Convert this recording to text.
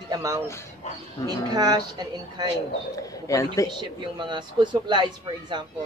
Amount in cash and in kind. Kung pwede nyo i-ship yung mga school supplies, for example.